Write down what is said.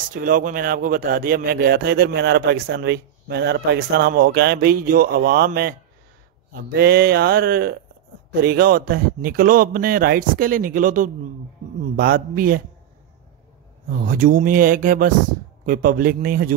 Vlog में मैंने आपको बता दिया, मैं गया था इधर मीनार पाकिस्तान भाई, मीनार पाकिस्तान हम हो के आए भाई। जो अवाम है, अबे यार तरीका होता है, निकलो अपने राइट्स के लिए निकलो तो बात भी है। हजूम ही एक है बस, कोई पब्लिक नहीं, हजूम।